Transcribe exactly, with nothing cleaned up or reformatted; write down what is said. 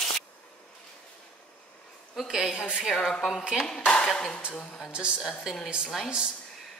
Okay, I have here a pumpkin. I cut into uh, just a thinly sliced.